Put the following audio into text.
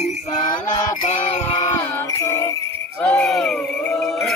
Msalaba wako. Oh.